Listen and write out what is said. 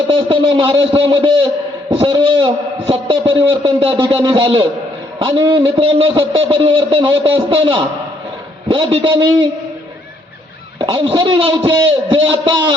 असताना महाराष्ट्रामध्ये सर्व सत्ता परिवर्तन त्या ठिकाणी झालं. आणि मित्रांनो, सत्ता परिवर्तन होत असताना या ठिकाणी अवसरी गावचे जे आता